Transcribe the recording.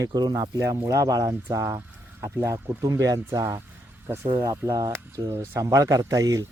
करून आपल्या मुळाबाळांचा, आपल्या कुटुंबियांचा कसं आपला जो सांभाळ करता येईल.